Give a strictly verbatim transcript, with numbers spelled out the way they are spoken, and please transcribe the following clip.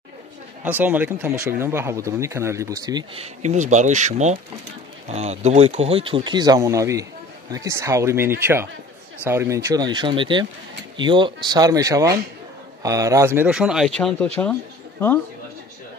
Ассалому алайкум, тамошобинон ва ҳаводорони канали Либос ТВ. Имрӯз барои шумо двойкаҳои туркии замонавӣ, яъне ки современнича, современничаро нишон медиҳем. Ё сар мешаванд, размерошон ай чанд то чанд?